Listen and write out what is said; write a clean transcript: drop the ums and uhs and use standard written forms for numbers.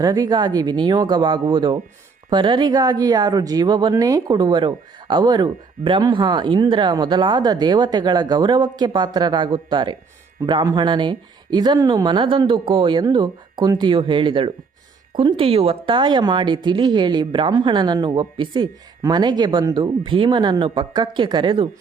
ಪರರಿಗಾಗಿ ವಿನಿಯೋಗವಾಗುವುದೋ, ಪರರಿಗಾಗಿ ಯಾರು ಜೀವವನ್ನೇ ಕೊಡುವರೋ ಅವರು ಬ್ರಹ್ಮ, ಇಂದ್ರ ಮೊದಲಾದ ದೇವತೆಗಳ ಗೌರವಕ್ಕೆ ಪಾತ್ರರಾಗುತ್ತಾರೆ. ಬ್ರಾಹ್ಮಣನೇ, ಇದನ್ನು ಮನದಂದುಕೋ ಎಂದು ಕುಂತಿಯು ಹೇಳಿದಳು. ಕುಂತಿಯು ಒತ್ತಾಯ ಮಾಡಿ ತಿಳಿ ಹೇಳಿ ಬ್ರಾಹ್ಮಣನನ್ನು ಒಪ್ಪಿಸಿ ಮನೆಗೆ ಬಂದು ಭೀಮನನ್ನು ಪಕ್ಕಕ್ಕೆ ಕರೆದು.